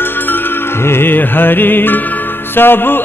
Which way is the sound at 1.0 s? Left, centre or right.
Left.